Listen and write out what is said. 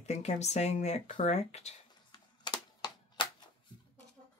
I think I'm saying that correct.